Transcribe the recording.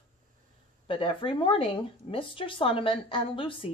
But every morning, Mr. Sonneman and Lucy